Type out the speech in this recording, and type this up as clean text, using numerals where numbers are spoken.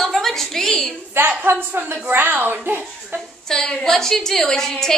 Come from a tree. That comes from the ground. So what you do is you take.